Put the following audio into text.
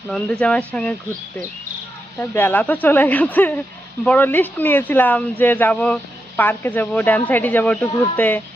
নন্দী জামাইয়ের সঙ্গে ঘুরতে। তা বেলা তো চলে গেছে। বড় লিস্ট নিয়েছিলাম যে যাব পার্কে যাব, ড্যাম সাইডে যাবো একটু ঘুরতে।